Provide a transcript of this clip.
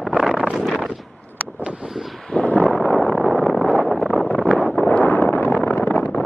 (no speech)